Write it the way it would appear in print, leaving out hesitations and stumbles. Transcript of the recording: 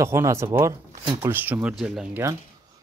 Xonasi bor, tuxum qilish uchun mo'ljallangan.